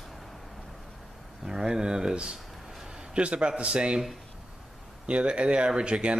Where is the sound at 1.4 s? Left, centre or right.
Centre.